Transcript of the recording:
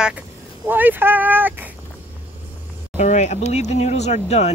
Life hack! All right, I believe the noodles are done.